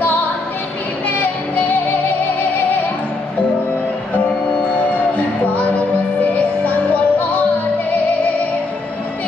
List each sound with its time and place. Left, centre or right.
1.0 s music: left
4.9 s music: left